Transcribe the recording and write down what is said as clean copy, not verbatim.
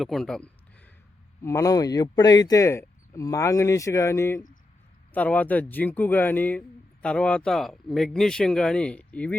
చల్లుకుంటాం. మనం ఎప్పుడైతే మాంగనీస్ కానీ, తర్వాత జింకు కానీ, తర్వాత మెగ్నీషియం కానీ ఇవి.